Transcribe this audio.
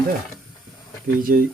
이제.